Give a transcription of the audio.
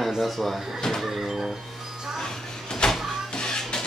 That's why.